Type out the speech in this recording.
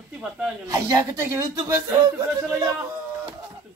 110,000 ஐயா கிட்ட எழுத்து பேசுறேன். பேசலையா?